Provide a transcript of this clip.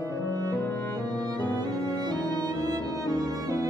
(no speech)